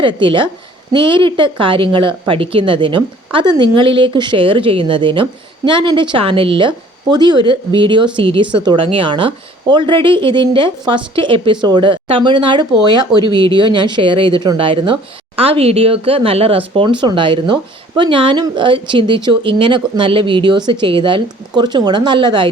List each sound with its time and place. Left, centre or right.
0.0 s a woman's voice: centre